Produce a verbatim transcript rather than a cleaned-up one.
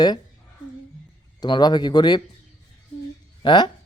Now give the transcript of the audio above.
তোমার বাপে কি গরিব? হ্যাঁ।